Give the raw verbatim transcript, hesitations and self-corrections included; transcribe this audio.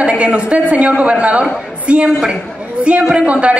De que en usted, señor gobernador, siempre, siempre encontraremos.